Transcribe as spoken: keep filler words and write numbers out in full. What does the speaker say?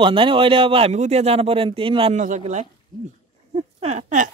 भन्दा नि अहिले अब हामी उता जानु पऱ्यो भने त्यहीँ लानु नसकेला।